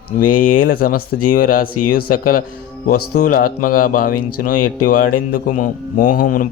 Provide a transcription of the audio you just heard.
వేయేల సమస్త జీవరాశియు సకల వస్తువులు ఆత్మగా భావించునో ఎట్టివాడెందుకు మోహమును.